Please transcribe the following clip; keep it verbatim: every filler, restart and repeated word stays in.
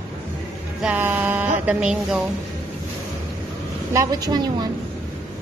The the mango. Love, which one you want?